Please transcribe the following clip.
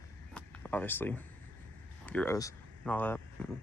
Obviously, Euros and all that.